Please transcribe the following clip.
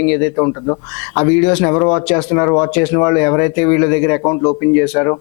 ఏదైతే ఉంటుందో ఆ వీడియోస్ని ఎవరు వాచ్ చేస్తున్నారు, వాచ్ చేసిన వాళ్ళు ఎవరైతే వీళ్ళ దగ్గర అకౌంట్లు ఓపెన్ చేశారో.